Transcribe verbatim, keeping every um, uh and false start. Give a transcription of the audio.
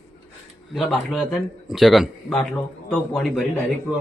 પેલા બાટલો હતા ને. ચકન. બાટલો તો પાણી ભરી ડાયરેક્ટ.